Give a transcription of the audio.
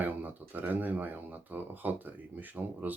Mają na to tereny, mają na to ochotę i myślą.